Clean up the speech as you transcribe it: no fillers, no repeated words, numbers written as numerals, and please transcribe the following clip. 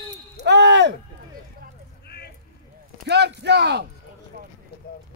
Ej! Kartka!